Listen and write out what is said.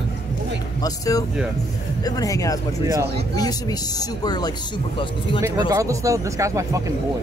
Us two? Yeah. We've been hanging out as much recently. We used to be super, like, super close because we went to middle school. Regardless, though, this guy's my fucking boy.